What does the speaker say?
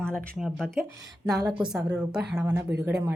ಮಹಾಲಕ್ಷ್ಮಿ ಹಬ್ಬಕ್ಕೆ 4,000 ರೂಪಾಯಿ ಹಣವನ್ನು ಬಿಡುಗಡೆ.